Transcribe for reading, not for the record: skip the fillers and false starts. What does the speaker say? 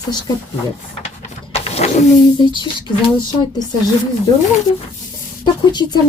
Це ж капець. Що, мої зайчишки, залишайтеся живі, здорові. Так хочеться.